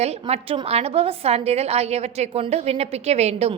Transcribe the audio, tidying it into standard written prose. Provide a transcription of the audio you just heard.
மற்றும் அனுபவ சான்றிதழ் ஆகியவற்றை கொண்டு விண்ணப்பிக்க வேண்டும்.